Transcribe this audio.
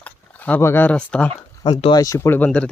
हा बघा रस्ता आणि तो आहे शिपोळे बंदर.